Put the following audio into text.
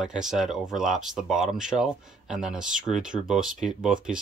Like I said, overlaps the bottom shell and then is screwed through both pieces.